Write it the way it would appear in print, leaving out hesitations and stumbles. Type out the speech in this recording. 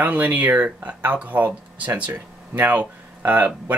Nonlinear alcohol sensor. Now, when